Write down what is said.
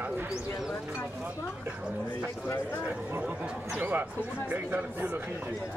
Kijk naar de biologie.